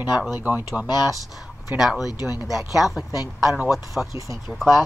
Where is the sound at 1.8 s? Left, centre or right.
Centre.